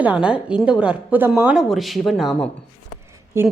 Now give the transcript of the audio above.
இந்த ஒரு அற்புதமான ஒரு சிவநாமம்.